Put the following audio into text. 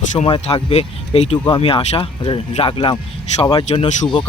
সময় থাকবে, এইটুকু আমি আশা রাখলাম। সবার জন্য শুভ।